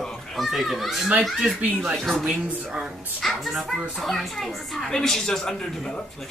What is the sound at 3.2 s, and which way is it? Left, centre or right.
Speech, centre.